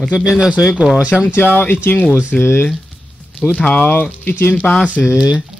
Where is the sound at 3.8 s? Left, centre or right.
Left.